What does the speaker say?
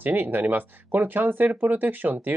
になります。この cancel protection ってい